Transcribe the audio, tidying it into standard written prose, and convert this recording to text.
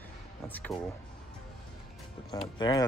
That's cool. Put that there.